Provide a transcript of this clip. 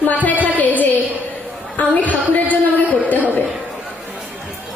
মাথায় থাকে যে আমি ঠাকুরের জন্য আমাকে করতে হবে।